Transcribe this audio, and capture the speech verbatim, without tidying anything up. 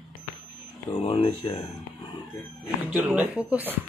So, mo na siya. Okay. Picture mo Focus.